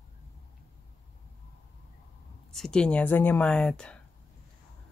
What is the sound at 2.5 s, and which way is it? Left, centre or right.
Speech, centre.